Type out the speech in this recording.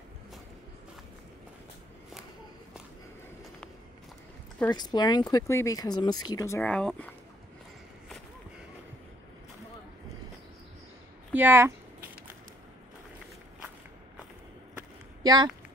We're exploring quickly because the mosquitoes are out. Yeah. Yeah.